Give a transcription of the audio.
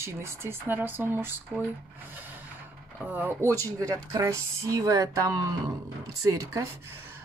Естественно, раз он мужской. Очень, говорят, красивая там церковь.